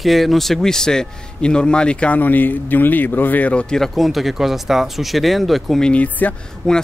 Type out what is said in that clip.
Che non seguisse i normali canoni di un libro, ovvero ti racconto che cosa sta succedendo e come inizia una